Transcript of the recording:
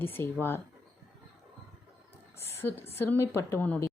செய்வார். சிறுமைப்பட்டவனுடைய.